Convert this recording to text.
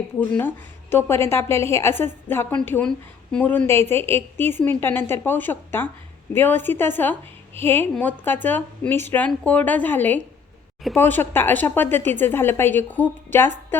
पूर्ण, तोपर्यंत आपल्याला हे असंच झाकण ठेवून मुरून द्यायचं आहे. एक 30 मिनिटानंतर पाहू शकता व्यवस्थित असं हे मोदकाचं मिश्रण कोरडं झालं आहे. हे पाहू शकता अशा पद्धतीचं झालं पाहिजे, खूप जास्त.